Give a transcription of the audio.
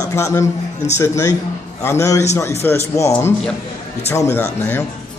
Platinum in Sydney. I know it's not your first one. Yep. You told me that now.